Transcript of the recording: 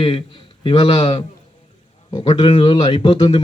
ఇవాళ 1-2 రోజులు అయిపోతుంది.